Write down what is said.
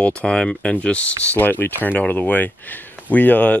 Whole time and just slightly turned out of the way. We